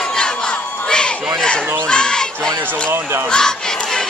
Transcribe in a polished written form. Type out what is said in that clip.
Joiner's alone here. Joiner's alone down here.